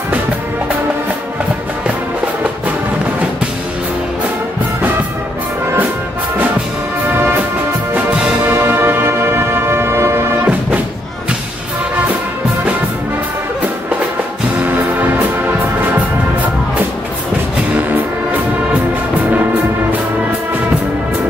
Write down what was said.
(no speech)